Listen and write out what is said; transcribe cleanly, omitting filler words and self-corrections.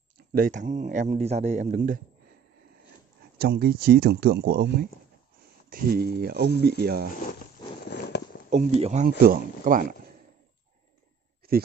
Đây Thắng, em đi ra đây, em đứng đây. Trong cái trí tưởng tượng của ông ấy thì ông bị hoang tưởng các bạn ạ. Thì.